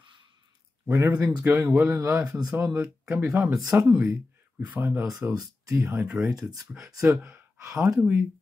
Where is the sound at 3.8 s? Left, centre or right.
Centre; by 6.0 s right.